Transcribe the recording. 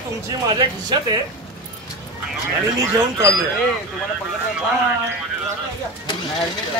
तुमची माझ्या खिशात आहे आणि मी घेऊन चाललोय. तुम्हाला.